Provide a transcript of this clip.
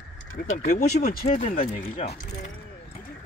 일단 150은 채야 된다는 얘기죠? 네.